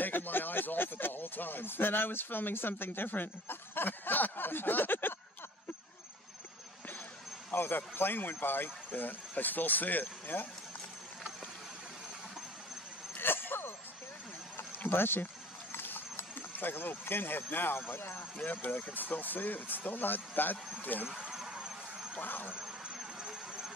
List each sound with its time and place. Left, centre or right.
0.0 s speech: left
7.5 s speech: left
13.2 s vehicle: left
14.6 s a sound: left
15.7 s speech: left
18.4 s speech: left
21.1 s a sound: centre
22.1 s speech: left
22.5 s vehicle: centre